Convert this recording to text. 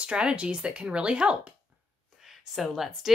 Strategies that can really help. So let's dig.